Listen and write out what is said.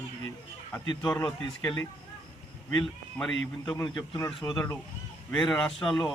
అతి త్వరలో తీసుకెళ్ళి వీళ్ళు మరి ఇంతకుముందు చెప్తున్నాడు సోదరుడు, వేరే రాష్ట్రాల్లో.